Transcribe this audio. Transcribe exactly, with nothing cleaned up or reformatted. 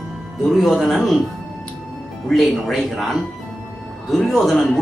துரியோதனன் உள்ளே நுழைகிறான். துரியோதனன்.